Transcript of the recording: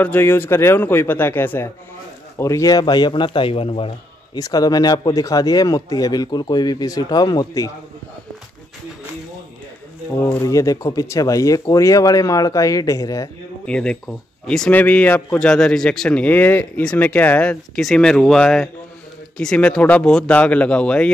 और जो यूज़ कर रहे हैं उनको ही पता है कैसा है। और ये है भाई अपना ताइवान वाला, इसका तो मैंने आपको दिखा दिया है, मोती है बिल्कुल, कोई भी पीस उठाओ मोती। और ये देखो पीछे भाई, ये कोरिया वाले माल का ही ढेर है। ये देखो इसमें भी आपको ज़्यादा रिजेक्शन नहीं है। ये इसमें क्या है, किसी में रुआ है, किसी में थोड़ा बहुत दाग लगा हुआ है।